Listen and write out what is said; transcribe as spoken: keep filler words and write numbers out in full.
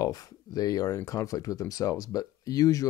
They are in conflict with themselves. But usually.